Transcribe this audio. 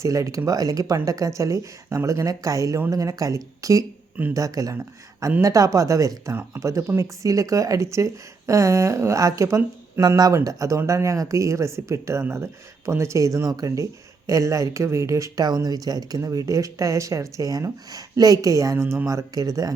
മിക്സിയിലടിക്കുമ്പോൾ, അല്ലെങ്കിൽ പണ്ടൊക്കെ വെച്ചാൽ നമ്മളിങ്ങനെ കയ്യിലുകൊണ്ട് ഇങ്ങനെ കലക്കി ഉണ്ടാക്കലാണ്, എന്നിട്ട് ആ പത വരുത്തണം. അപ്പോൾ ഇതിപ്പോൾ മിക്സിയിലൊക്കെ അടിച്ച് ആക്കിയപ്പം നന്നാവുന്നുണ്ട്. അതുകൊണ്ടാണ് ഞങ്ങൾക്ക് ഈ റെസിപ്പി ഇട്ട് തന്നത്. അപ്പോൾ ഒന്ന് ചെയ്ത് നോക്കണ്ടി. എല്ലാവർക്കും വീഡിയോ ഇഷ്ടമാവുമെന്ന് വിചാരിക്കുന്നു. വീഡിയോ ഇഷ്ടമായാൽ ഷെയർ ചെയ്യാനും ലൈക്ക് ചെയ്യാനൊന്നും മറക്കരുത്.